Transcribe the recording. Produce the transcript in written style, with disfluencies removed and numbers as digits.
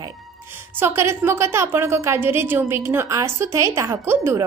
ସକାରାତ୍ମକତା ଆପଣଙ୍କ କାର୍ଯ୍ୟରେ ଯେଉଁ ବିଘ୍ନ ଆସୁଥାଏ ତାହାକୁ ଦୂର।